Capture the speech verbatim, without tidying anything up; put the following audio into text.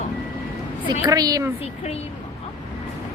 สีครีม สีครีมเหรอ?